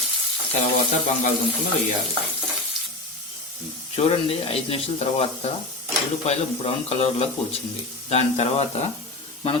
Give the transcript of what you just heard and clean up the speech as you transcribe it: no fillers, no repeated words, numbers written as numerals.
తర్వాత బంగాళదుంపలు వేయాలి. చూడండి, 5 నిమిషాల తర్వాత ఉల్లిపాయలు బ్రౌన్ కలర్లోకి వచ్చింది. దాని తర్వాత మనం